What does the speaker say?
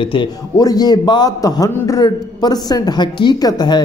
थे। और ये बात 100% हकीकत है।